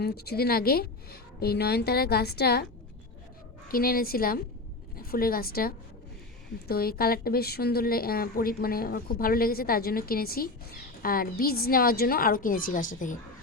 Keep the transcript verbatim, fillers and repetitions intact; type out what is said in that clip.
কিছুদিন আগে এই নয়নতারা গাছটা কিনে এনেছিলাম, ফুলের গাছটা। তো এই কালারটা বেশ সুন্দর পরি মানে আমার খুব ভালো লেগেছে, তার জন্য কিনেছি। আর বীজ নেওয়ার জন্য আরও কিনেছি গাছটা থেকে।